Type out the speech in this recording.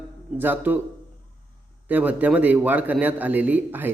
जातो त्या भत्त्यामध्ये वाढ करण्यात आलेली आहे.